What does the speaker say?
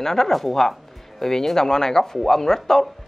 Nó rất là phù hợp, bởi vì những dòng loa này góc phủ âm rất tốt.